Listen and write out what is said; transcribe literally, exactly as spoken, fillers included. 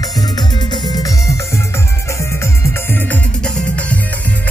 (no speech)